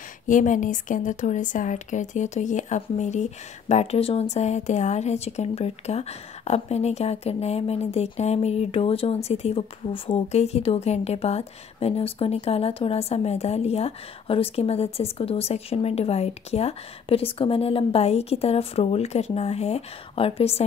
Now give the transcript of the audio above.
ये मैंने इसके अंदर थोड़े से ऐड कर दिए। तो ये अब मेरी बैटर जोन सा है तैयार है चिकन ब्रेड का। अब मैंने क्या करना है, मैंने देखना है मेरी डो जोन सी थी वो प्रूफ हो गई थी 2 घंटे बाद। मैंने उसको निकाला, थोड़ा सा मैदा लिया और उसकी मदद से इसको 2 सेक्शन में डिवाइड किया। फिर इसको मैंने लंबाई की तरफ रोल करना है और फिर।